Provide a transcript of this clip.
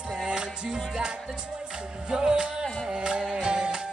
And you've got the choice in your hand.